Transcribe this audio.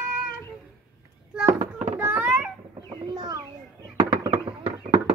Close kong door? No.